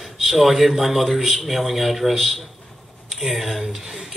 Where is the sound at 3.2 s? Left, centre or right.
Centre.